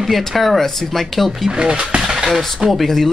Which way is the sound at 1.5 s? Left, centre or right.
Right.